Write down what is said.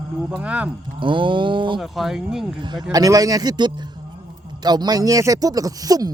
ดูบ่งาม โอ้ เขาก็ค่อยยิ่งขึ้นไปทีละ อันนี้ว่ายังไงคือจุด เอาไม้แง่ใส่ปุ๊บแล้วก็ซุ่ม